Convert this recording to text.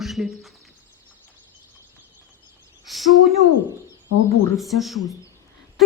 Мушлі. Шуню, обурився Шусть.